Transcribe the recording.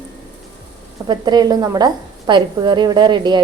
അപ്പോൾ ഇത്രയേ ഉള്ളൂ, നമ്മുടെ പരിപ്പ് കറി ഇവിടെ റെഡി.